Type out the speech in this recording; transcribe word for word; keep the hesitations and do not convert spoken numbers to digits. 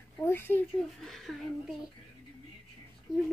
We'll see behind me. You.